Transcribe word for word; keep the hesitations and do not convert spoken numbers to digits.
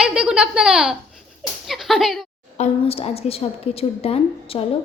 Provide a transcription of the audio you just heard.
দেখুন আপনারা। অলমোস্ট আজকে সব কিছু ডান, চলো।